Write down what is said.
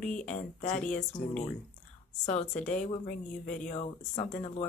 And Thaddeus Moody. So today we're bringing you video, something the Lord